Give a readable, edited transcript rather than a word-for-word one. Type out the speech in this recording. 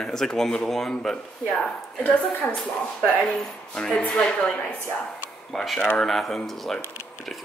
It's like one little one, but... Yeah, it does look kind of small, but I mean, it's like really nice, yeah. My shower in Athens is like ridiculous.